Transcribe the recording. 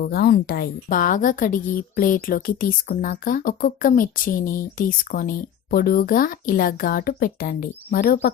ఉంటాయి. బాగా కడిగి ప్లేట్లోకి తీసుకున్నాక ఒక్కొక్క మిర్చిని తీసుకొని పొడవుగా ఇలా ఘాటు పెట్టండి. మరో